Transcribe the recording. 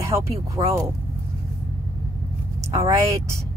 Help you grow. All right.